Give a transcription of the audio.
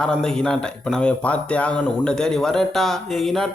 அந்த ஹினாட்டா. இப்போ நான் பார்த்தே ஆகணும், உன்னை தேடி வரட்டா ஏ ஹினாட்டா.